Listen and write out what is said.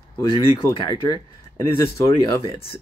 It was a really cool character, and it's a story of it.